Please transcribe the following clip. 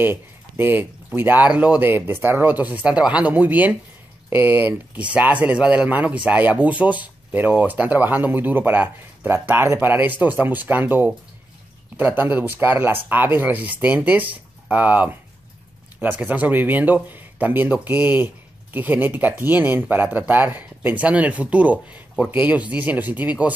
De cuidarlo, de estarlo. Entonces están trabajando muy bien. Quizás se les va de las manos, quizás hay abusos, pero están trabajando muy duro para tratar de parar esto. Están tratando de buscar las aves resistentes, las que están sobreviviendo. Están viendo qué genética tienen para tratar, pensando en el futuro, porque ellos dicen, los científicos,